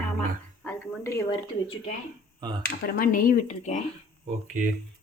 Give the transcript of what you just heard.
ஆமாம், அதுக்கு முந்திரியை வறுத்து வச்சுட்டேன். அப்புறமா நெய் விட்டுருக்கேன். ஓகே.